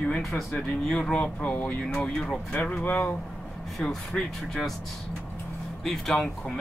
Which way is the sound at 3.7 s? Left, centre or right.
Centre.